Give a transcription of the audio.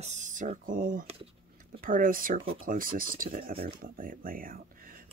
Circle, the part of the circle closest to the other layout.